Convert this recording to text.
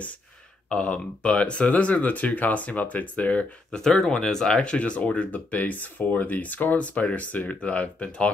But so those are the two costume updates there. The third one is I actually just ordered the base for the Scarlet Spider suit that I've been talking